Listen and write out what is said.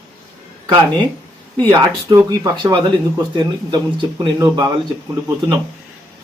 కానీ ఈ heart stroke, ఈ పక్షవాతాలు ఎందుకు వస్తాయని ఇంతకుముందు చెప్పుకుని ఎన్నో భాగాలు చెప్పుకుంటూ పోతున్నాం.